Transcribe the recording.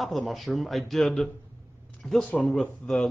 Of the mushroom, I did this one with the